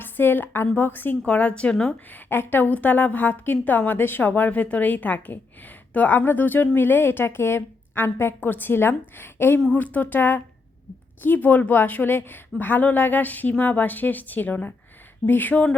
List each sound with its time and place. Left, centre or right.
0.0 s a woman's voice: left
2.0 s a woman's voice: left